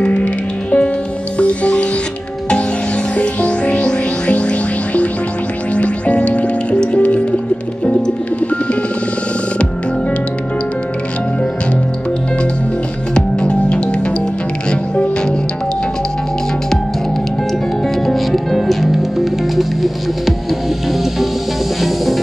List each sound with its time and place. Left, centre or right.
0.0 s music: left
3.2 s music: left
13.1 s music: centre
18.0 s music: centre
21.8 s music: centre